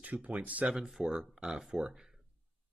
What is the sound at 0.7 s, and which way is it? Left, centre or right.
Speech, centre.